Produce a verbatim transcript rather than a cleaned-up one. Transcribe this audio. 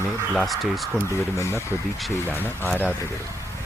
Blasters കൊണ്ടുവരുമെന്ന പ്രതീക്ഷയിലാണ് ആരാധകരും.